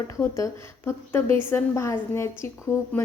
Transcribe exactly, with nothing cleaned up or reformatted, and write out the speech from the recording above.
होतं. फक्त बेसन भाजण्याची खूप.